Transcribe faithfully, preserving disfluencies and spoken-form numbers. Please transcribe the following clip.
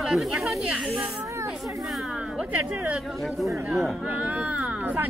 多少年了？在这呢。我在这儿。啊。上。